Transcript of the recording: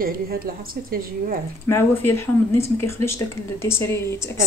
عليه هاد العصير تيجي واعر، مع هو فيه الحامض نيت ما كيخليش داك ال dessert يتاكسد.